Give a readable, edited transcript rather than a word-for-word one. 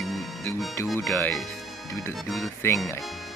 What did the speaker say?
Do guys, do the thing.